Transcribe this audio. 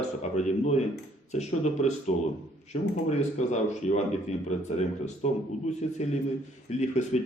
А переді мною це щодо престолу. Чому Гавриїл сказав, що Іван ітиме перед царем Христом у дусі цілі ліфи?